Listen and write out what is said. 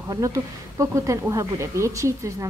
Hodnotu. Pokud ten úhel bude větší, což znamená,